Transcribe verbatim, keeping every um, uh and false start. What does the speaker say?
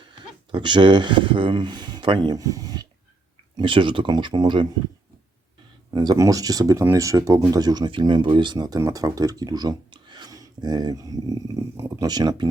Także fajnie. Myślę, że to komuś pomoże. Możecie sobie tam jeszcze pooglądać różne filmy, bo jest na temat V T R-ki dużo odnośnie napinania.